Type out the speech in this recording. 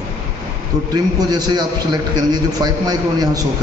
तो ट्रिम को जैसे आप सेलेक्ट करेंगे, जो 5 माइक्रोन यहाँ शो।